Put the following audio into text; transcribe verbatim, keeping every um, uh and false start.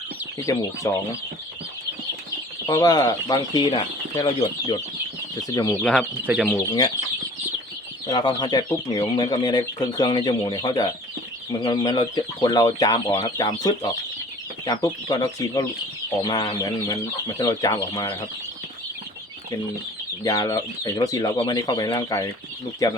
ที่จมูกสอง เพราะว่าบางทีน่ะแค่เราหยดหยดใส่จมูกนะครับใส่จมูกเงี้ย เวลาเขาหายใจปุ๊บเหนียวเหมือนกับมีอะไรเคืองๆในจมูกเนี่ยเขาจะเหมือนเหมือนเราคนเราจามออกครับ จามฟึดออก จามปุ๊บก็วัคซีนก็ออกมาเหมือนเหมือนเหมือนที่เราจามออกมานะครับ เป็นยาแล้วไอ้วัคซีนเราก็ไม่ได้เข้าไปในร่างกายลูกเจี๊ยบ